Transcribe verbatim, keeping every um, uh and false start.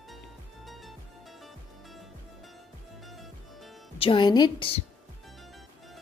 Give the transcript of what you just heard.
Join it.